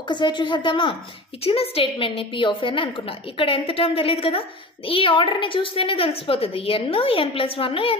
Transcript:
ఒకసారి చూసేద్దామా? ఇచ్చిన స్టేట్మెంట్ని పి ఆఫ్ ఎన్ అనుకున్నా. ఇక్కడ ఎంత టర్మ్ తెలియదు కదా, ఈ ఆర్డర్ని చూస్తేనే తెలిసిపోతుంది. N, n plus 1, n.